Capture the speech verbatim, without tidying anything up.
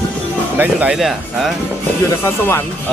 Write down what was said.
แบงค์อยู่ไหนเนี่ยฮะ อยู่นครสวรรค์